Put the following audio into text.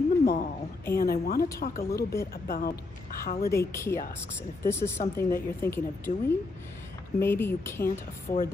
The mall, and I want to talk a little bit about holiday kiosks. And if this is something that you're thinking of doing, maybe you can't afford.